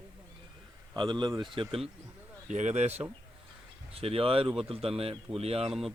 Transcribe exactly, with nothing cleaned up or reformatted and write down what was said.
അതിലുള്ള ദൃശ്യത്തിൽ ഏകദേശം ശരിയായ രൂപത്തിൽ തന്നെ പുലിയാണെന്ന്.